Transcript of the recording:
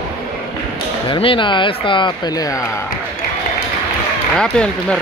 Termina esta pelea. Rápido el primer.